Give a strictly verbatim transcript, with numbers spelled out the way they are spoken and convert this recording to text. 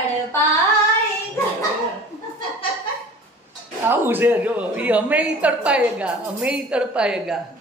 આવું છે જો, એ અમે ઈ તડપાએગા, અમે ઈ તડપાએગા.